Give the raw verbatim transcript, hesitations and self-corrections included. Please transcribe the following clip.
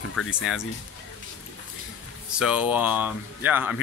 Pretty snazzy. So um, yeah, I'm here.